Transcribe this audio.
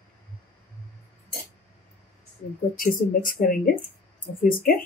इनको अच्छे से मिक्स करेंगे और फिर इसके